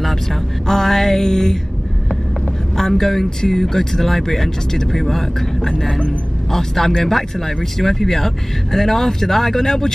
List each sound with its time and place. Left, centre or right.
0.7 s music: centre
2.8 s speech: centre